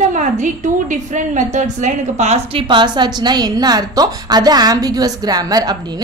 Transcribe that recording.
இந்த மாதிரி two different மெத்தட்ஸில் எனக்கு pass tree pass ஆச்சுன்னா என்ன அர்த்தம்? அது ஆம்பிகுவஸ் கிராமர் அப்படின்னு.